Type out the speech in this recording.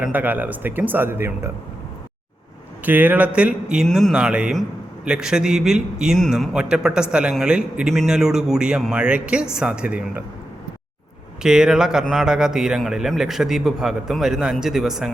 വരണ്ട കാലാവസ്ഥയ്ക്കും സാധ്യതയുണ്ട്. കേരളത്തിൽ ഇന്നും നാളെയും ലക്ഷദ്വീപിൽ ഇന്നും ഒറ്റപ്പെട്ട സ്ഥലങ്ങളിൽ ഇടിമിന്നലോടുകൂടിയ മഴയ്ക്ക് സാധ്യതയുണ്ട്. കേരള, കർണാടക തീരങ്ങളിലും ലക്ഷദ്വീപ് ഭാഗത്തും വരുന്ന 5 ദിവസങ്ങളിൽ.